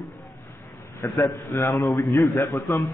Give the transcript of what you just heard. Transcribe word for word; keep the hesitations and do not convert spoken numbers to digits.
If that's, I don't know if we can use that, but some.